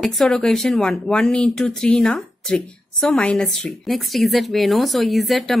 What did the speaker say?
எக்ஸோட coefficient 1, 1 into 3னா 3. So minus 3. Next z வேணும். So இசட்டை